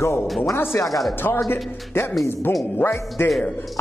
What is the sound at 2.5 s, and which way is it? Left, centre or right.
Speech, left.